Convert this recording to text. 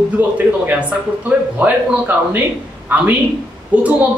উদ্দীপক থেকে তোমাকে অ্যান্সার করতে হবে, ভয়ের কোনো কারণ নেই। আমি প্রথম।